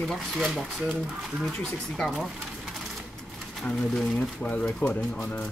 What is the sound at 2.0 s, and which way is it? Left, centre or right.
Speech, centre.